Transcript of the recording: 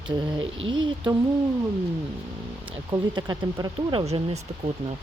І тому, коли така температура вже не спекотна,